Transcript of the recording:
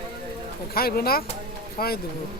খাইবো না, খাওয়াই দেবো।